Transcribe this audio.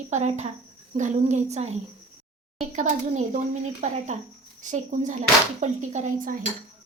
पराठा घालून घ्यायचा आहे. एका बाजूने 2 मिनिट पराठा शेकून झाला की पलटी करायचा आहे.